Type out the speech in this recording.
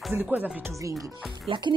Zilikuwa za vitu vingi, lakini.